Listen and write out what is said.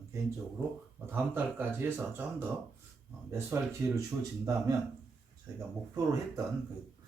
개인적으로 다음 달까지 해서 좀 더 매수할 기회를 주어진다면 저희가 목표로 했던 그